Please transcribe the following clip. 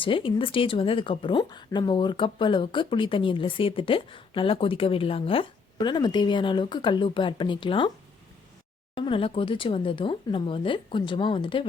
இந்த ஸ்டேஜ் வந்ததுக்கப்புறம் நம்ம ஒரு கப் அளவுக்கு புளி தண்ணி இதில் சேர்த்துட்டு நல்லா கொதிக்க விடலாங்க. கூட நம்ம தேவையான அளவுக்கு கல் உப்பு ஆட் பண்ணிக்கலாம். குழம்பு நல்லா கொதிச்சு வந்ததும் நம்ம வந்து கொஞ்சமாக வந்துட்டு